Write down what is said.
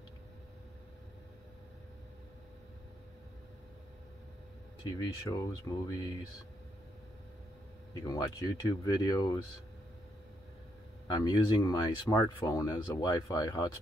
TV shows, movies. You can watch YouTube videos. I'm using my smartphone as a Wi-Fi hotspot.